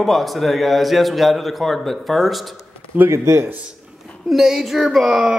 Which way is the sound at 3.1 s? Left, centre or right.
Right.